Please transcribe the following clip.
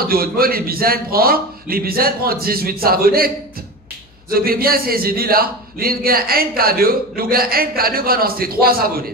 Dot mo, li bizin pran 18 savonet. Zot pe bien sezi li la, li gagn enn kado, nou gagn enn kado kan nou aste trwa savonet.